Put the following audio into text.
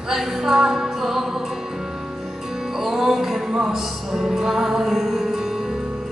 L'hai fatto con che mossa ormai.